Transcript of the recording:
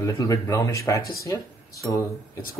A little bit brownish patches here, so it's